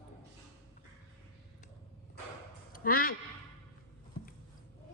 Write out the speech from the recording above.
Hai.